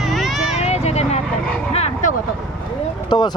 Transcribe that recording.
ಜಯ ಜಗನ್ನಾಥ. ಹಾಂ, ತಗೋ ತಗೋ. ತಗೋ.